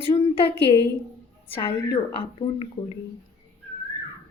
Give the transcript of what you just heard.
অর্জুন তাকে চাইল আপন করে।